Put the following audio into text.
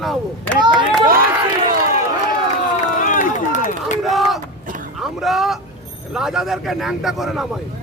আমরা রাজাদেরকে ন্যাংটা করে নামাই।